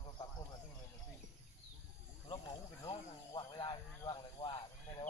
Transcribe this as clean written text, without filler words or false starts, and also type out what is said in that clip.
ปากคนมาที่เลยที่ ลบหมูเป็นน้องวางไม่ได้วางเลยว่าไม่ได้